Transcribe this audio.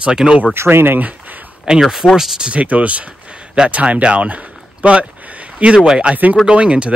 Like an overtraining and you're forced to take that time down. But either way, I think we're going into